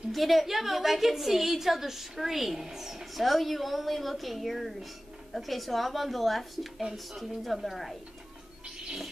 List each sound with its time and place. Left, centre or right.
0.1 s a woman's voice: centre
3.3 s a woman's voice: centre